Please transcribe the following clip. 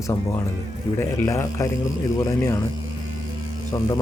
സംഭവമാണിത്. ഇവിടെ എല്ലാ കാര്യങ്ങളും ഇതുപോലെ തന്നെയാണ്. സ്വന്തം.